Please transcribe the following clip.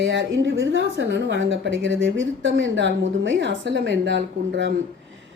பெயர் இன்று விருதாசலம்னு வழங்கப்படுகிறது. விருத்தம் என்றால் முதுமை, அசலம் என்றால் குன்றம்.